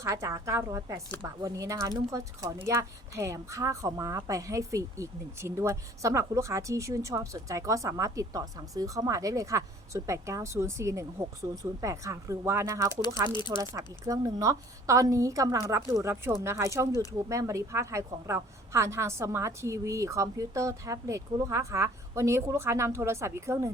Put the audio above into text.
ค้าจ๋า980 บาทวันนี้นะคะ นุ่มก็ขออนุญาตแถมผ้าขาวม้าไปให้ฟรีอีก 1 ชิ้นด้วยสำหรับคุณลูกค้าที่ชื่นชอบสนใจก็สามารถติดต่อสั่งซื้อเข้ามาได้เลยค่ะ 0890416008 ค่ะ หรือว่านะคะ คุณลูกค้ามีโทรศัพท์อีกเครื่องหนึ่งเนาะตอนนี้กำลังรับดูรับชมนะคะ ช่อง YouTube แม่มะลิผ้าไทยของเราผ่านทางสมาร์ททีวีคอมพิวเตอร์แท็บเล็ตคุณลูกค้าคะวันนี้คุณลูกค้านำโทรศัพท์อีกเครื่องหนึ่ง